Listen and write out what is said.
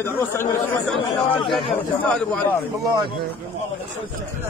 وسع.